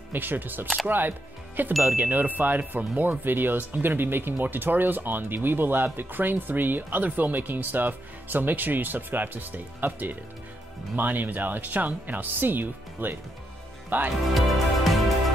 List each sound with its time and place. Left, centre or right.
0.1 s speech: right
1.8 s music: right
2.0 s speech: right
14.3 s music: centre